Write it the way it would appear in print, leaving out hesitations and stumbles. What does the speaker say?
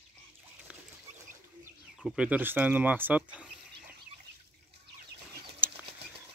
Ko'paytirishdan endi maqsad.